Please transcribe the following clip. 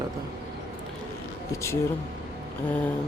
Geçiyorum.